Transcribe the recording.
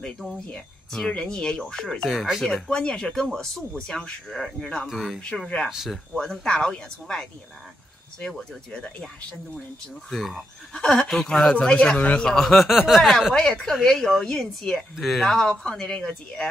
备东西，其实人家也有事情，而且关键是跟我素不相识，你知道吗？是不是？是。我这么大老远从外地来，所以我就觉得，哎呀，山东人真好。都夸咱们山东人好。对，我也特别有运气。然后碰见这个姐。